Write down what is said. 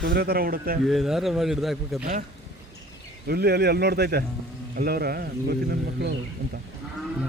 ಕುದುರೆ ಥರ ಓಡುತ್ತೆ. ಏನಾರು ಮಾಡಿ ಹಿಡ್ದಾಕ್ಬೇಕಂತ. ಅಲ್ಲಿ ಅಲ್ಲಿ ಅಲ್ಲಿ ನೋಡ್ತೈತೆ ಅಲ್ಲವರ ಕೋತಿ ನನ್ನ ಮಕ್ಕಳು ಅಂತ.